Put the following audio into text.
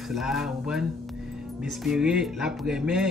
La, ou konprann? M espere l ap renmen.